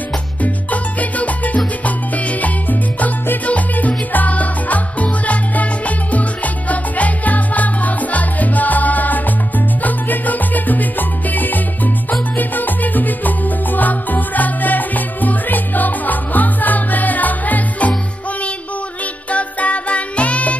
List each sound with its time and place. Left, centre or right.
0.4 s music: left
3.4 s music: left
9.8 s salsa music: left
19.3 s music: left